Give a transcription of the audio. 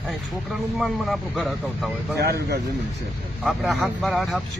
અહીં છોકરાનું જ માન માન આપણું ઘર હકવતા હોય, બરાબર? 4 વીઘા જમીન છે. આપણે હાથ બાર આઠ આપશું.